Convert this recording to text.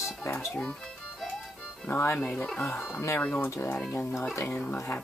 Bastard. No, I made it. I'm never going to that again, though, at the end.